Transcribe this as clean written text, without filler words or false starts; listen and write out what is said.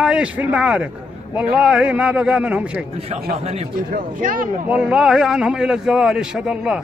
عايش في المعارك، والله ما بقى منهم شيء. إن شاء الله لن يبقى. والله عنهم إلى الزوال، يشهد الله.